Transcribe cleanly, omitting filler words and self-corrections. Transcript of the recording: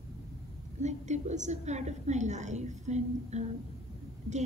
Like, there was a part of my life when